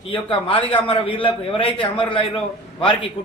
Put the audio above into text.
ఈ యొక్క మాదిగ అమర వీరులకు ఎవరైతే అమరులయ్యారో వారికి.